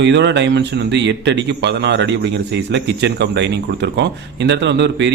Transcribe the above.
இதோட டைமென்ஷன் வந்து 8 அடிக்கு 16 அடி அப்படிங்கிற சைஸில் kitchen come dining கொடுத்துருக்கோம். இந்த இடத்துல வந்து ஒரு பெரிய